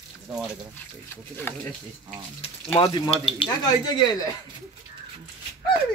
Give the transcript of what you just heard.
മതി മതി. ഞാൻ കഴിച്ചല്ലേ.